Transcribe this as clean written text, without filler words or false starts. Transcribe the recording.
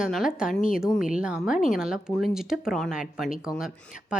அதனால் தண்ணி எதுவும் இல்லாமல் நீங்கள் நல்லா புழிஞ்சிட்டு ப்ரான் ஆட் பண்ணிக்கோங்க.